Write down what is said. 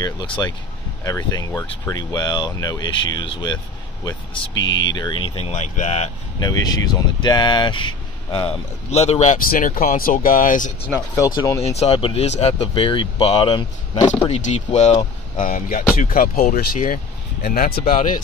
It looks like everything works pretty well. No issues with speed or anything like that. No issues on the dash. Leather wrap center console, guys. It's not felted on the inside, but it is at the very bottom. Nice, pretty deep well. You got two cup holders here, and that's about it.